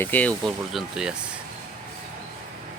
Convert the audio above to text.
থেকে উপর পর্যন্তই আছে।